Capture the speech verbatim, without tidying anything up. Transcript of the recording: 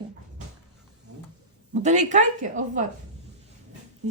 Mutta eli kaikki ovat.